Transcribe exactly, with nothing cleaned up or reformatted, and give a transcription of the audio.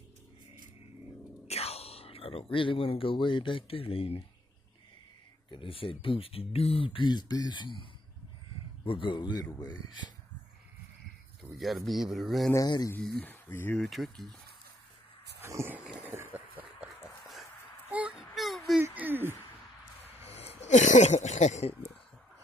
God, I don't really want to go way back there, Lena. 'Cause they said posted no trespassing. We'll go a little ways. So we gotta be able to run out of here. We hear a truckie. What you do, back here?